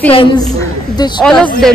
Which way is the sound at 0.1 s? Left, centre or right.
Centre.